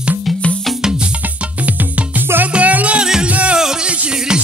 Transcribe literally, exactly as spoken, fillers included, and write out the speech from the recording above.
Gbogbo olórin lóríṣiríṣi.